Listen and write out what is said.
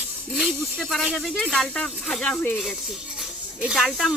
দিলেই বুঝতে পারা যাবে যে ডালটা ভাজা হয়ে গেছে। এই ডালটা।